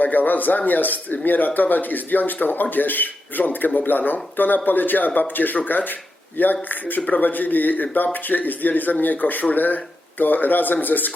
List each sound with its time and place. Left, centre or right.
0.0 s speech: left